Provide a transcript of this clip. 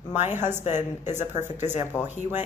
My husband is a perfect example. He went